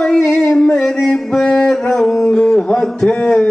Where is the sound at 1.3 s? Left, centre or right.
Centre.